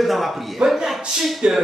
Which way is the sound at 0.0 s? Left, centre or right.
Centre.